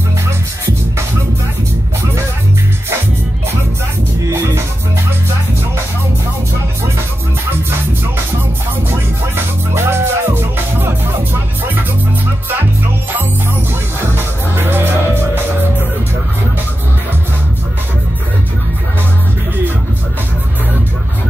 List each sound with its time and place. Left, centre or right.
4.3 s music: right
9.8 s music: right
14.0 s music: right